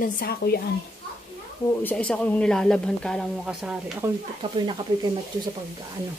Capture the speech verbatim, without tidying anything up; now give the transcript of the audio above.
Sako yan. Oo, isa-isa ko yung nilalabhan, kala mo kasari. Ako yung kapoy na kapoy kay Matthew sa pag ano.